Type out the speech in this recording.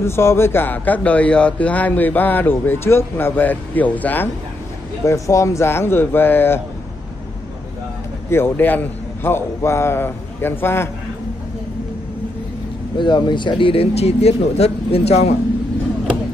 So với cả các đời từ 2013 đổ về trước là về kiểu dáng, về form dáng, rồi về kiểu đèn hậu và đèn pha. Bây giờ mình sẽ đi đến chi tiết nội thất bên trong ạ.